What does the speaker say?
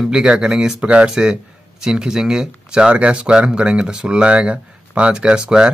Simply क्या करेंगे, इस प्रकार से चिन्ह खींचेंगे। 4 का स्क्वायर हम करेंगे तो 16 आएगा, 5 का स्क्वायर।